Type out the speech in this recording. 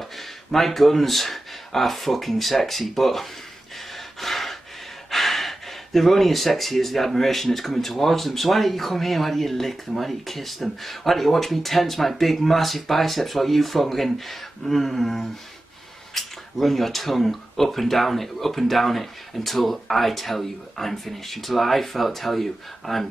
My guns are fucking sexy, but they're only as sexy as the admiration that's coming towards them. So why don't you come here? Why don't you lick them? Why don't you kiss them? Why don't you watch me tense my big, massive biceps while you fucking run your tongue up and down it, up and down it, until I tell you I'm finished, until I tell you I'm